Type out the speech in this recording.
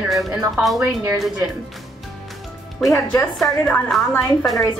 Room in the hallway near the gym. We have just started an online fundraiser.